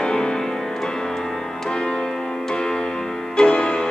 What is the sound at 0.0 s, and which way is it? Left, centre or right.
Music, centre.